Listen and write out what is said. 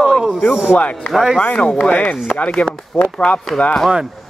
Suplex by Nice Rhino suplex. Lynn. You got to give him full props for that. One.